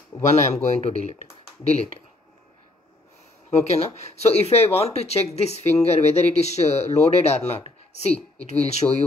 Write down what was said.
One I am going to delete. Delete. Okay, now so if I want to check this finger whether it is loaded or not, see, it will show you.